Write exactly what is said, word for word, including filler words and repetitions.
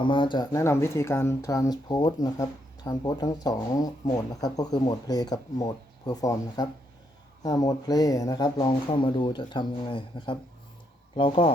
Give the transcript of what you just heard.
มาจะแนะนำวิธีการ transpose นะครับ transpose ทั้ง สอง โหมดนะครับ ก็คือโหมด play กับโหมด perform นะครับ ถ้าโหมด play นะครับ ลองเข้ามาดูจะทำยังไงนะครับ เราก็